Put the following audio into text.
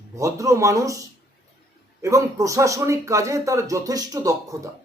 ভদ্র মানুষ এবং প্রশাসনিক কাজে তার যথেষ্ট দক্ষতা।